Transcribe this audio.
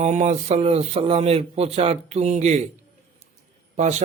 মোহাম্মদ সাল্লাল্লাহু সাল্লামের প্রচার তুঙ্গে।